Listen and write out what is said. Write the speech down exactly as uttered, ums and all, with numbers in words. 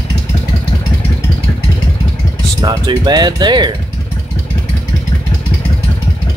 It's not too bad there.